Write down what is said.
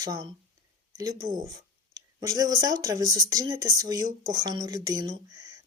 Вам. Любов. Можливо, завтра ви зустрінете свою кохану людину.